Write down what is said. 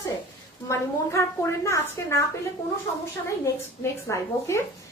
মানে মন খারাপ করেন না, আজকে না পেলে কোনো সমস্যা নাই, next live, ওকে?